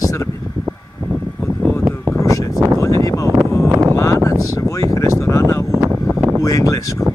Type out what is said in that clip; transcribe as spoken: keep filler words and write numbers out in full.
Srbin. Od, od Kruševca dolje imao lanac svojih restorana u, u Engleskoj.